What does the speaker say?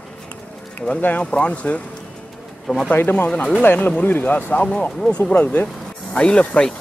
வெங்காயம், ப்ரான்ஸு, அப்புறம் மற்ற ஐட்டமாக வந்து நல்லா எண்ணெயில் முருவி இருக்கா, சாப்பிடணும் அவ்வளோ சூப்பராக இருக்குது. ஐல ஃப்ரை.